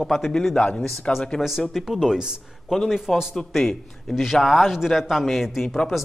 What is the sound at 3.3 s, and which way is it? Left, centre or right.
A man's voice, centre.